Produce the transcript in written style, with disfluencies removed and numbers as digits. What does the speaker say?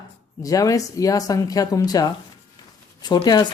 ज्यावेळेस या संख्या तुमच्या छोट्या.